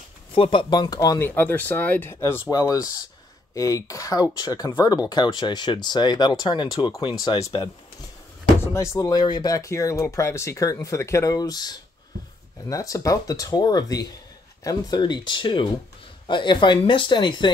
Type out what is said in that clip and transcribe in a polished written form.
Flip up bunk on the other side, as well as a couch, a convertible couch, I should say, that'll turn into a queen size bed. So nice little area back here, a little privacy curtain for the kiddos. And that's about the tour of the M32. If I missed anything,